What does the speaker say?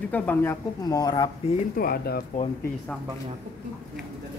Juga Bang Yakub mau rapiin tuh ada pohon pisang Bang Yakub tuh yang udah.